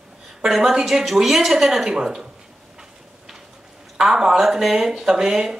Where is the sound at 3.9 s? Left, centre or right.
Centre.